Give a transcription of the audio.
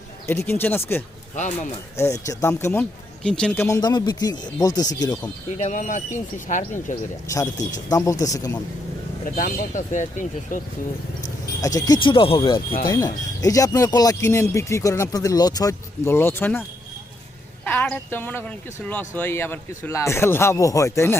এটি কিনছেন আজকে? হ্যাঁ মামা। আচ্ছা, দাম কেমন কিনছেন, কেমন দামে বিক্রি বলতেছে কিরকম? এটা মামা কিনছি 350 করে। 350। দাম বলতেছে কেমন? এটা দাম বলতেছে 370। আচ্ছা, কিছুটা হবে আর কি, তাই না? এই যে আপনারা কলা কিনেন বিক্রি করেন, আপনাদের লস হয়, লস হয় না? আরে তো মনে করেন কিছু লস হয়, আবার কিছু লাভ। লাভও হয়, তাই না?